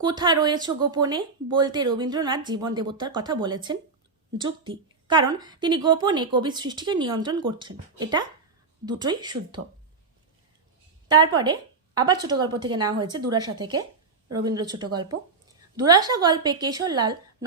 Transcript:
কোথা রয়েছ গোপনে বলতে রবীন্দ্রনাথ জীবন দেবতার কথা বলেছেন। যুক্তি, কারণ তিনি গোপনে কবি সৃষ্টিকে নিয়ন্ত্রণ করছেন। এটা দুটোই শুদ্ধ। তারপরে আবার ছোট গল্প থেকে নেওয়া হয়েছে, দুরাশা থেকে, রবীন্দ্র ছোট গল্প। দুরাশা গল্পে কেশরলাল।